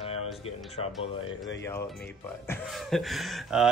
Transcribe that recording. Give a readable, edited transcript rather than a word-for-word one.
I always get in trouble. They yell at me, but.